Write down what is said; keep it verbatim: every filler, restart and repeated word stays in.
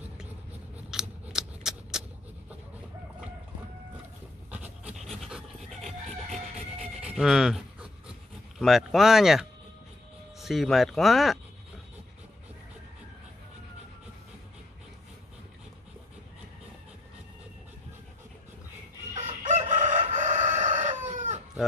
Ừ. Mệt quá nhỉ. Xì mệt quá.